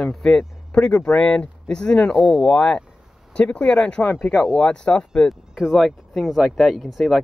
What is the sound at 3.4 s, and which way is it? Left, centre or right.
Speech, left.